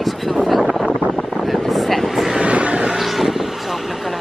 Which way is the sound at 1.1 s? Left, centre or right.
Centre.